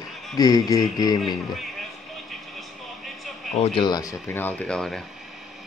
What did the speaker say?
GG Gaming ya. Oh jelas ya penalti kawan ya.